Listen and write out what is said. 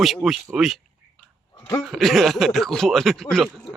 Uy, uy, uy. Dako, ano, ulo.